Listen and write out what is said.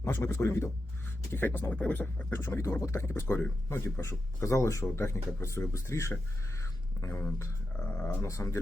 Нащо ми прискорюємо відео? Такий хейт у нас новий появився. Пишуть, що ми відео роботи техніки прискорюємо. Ну, типу, щоб казали, що техніка працює швидше. От. А на самом деле.